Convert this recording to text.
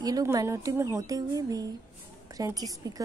ये लोग माइनॉरिटी में होते हुए भी फ्रेंच स्पीकर।